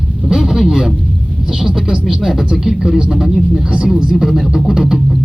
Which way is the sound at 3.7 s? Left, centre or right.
Right.